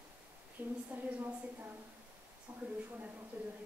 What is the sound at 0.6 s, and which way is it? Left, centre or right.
A woman's voice, right.